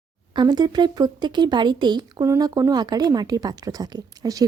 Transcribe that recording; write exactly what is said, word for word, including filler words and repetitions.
আমাদের প্রায় প্রত্যেকের বাড়িতেই কোনো না কোনো আকারে মাটির পাত্র থাকে, আর সে।